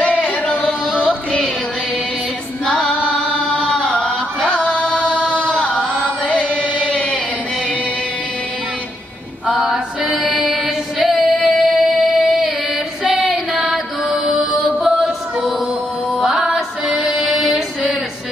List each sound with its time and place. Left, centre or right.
0.0 s singing: left
2.6 s female singing: centre
3.3 s music: centre
4.5 s music: left
5.3 s chant: left
6.5 s chant: right
6.9 s chant: left
9.5 s music: centre
10.0 s music: right
10.3 s music: centre
13.0 s female singing: centre
13.5 s music: centre
17.0 s child singing: centre